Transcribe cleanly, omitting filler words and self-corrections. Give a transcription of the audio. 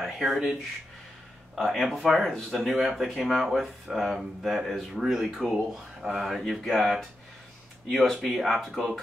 Heritage amplifier. This is the new amp they came out with that is really cool. You've got USB optical